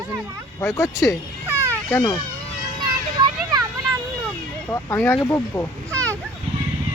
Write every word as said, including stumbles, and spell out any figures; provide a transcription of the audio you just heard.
ভয় করছে কেন? আমি আগে বকবো।